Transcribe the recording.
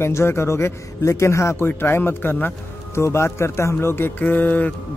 Enjoy करोगे, लेकिन हाँ कोई ट्राई मत करना। तो बात करते हैं हम लोग एक।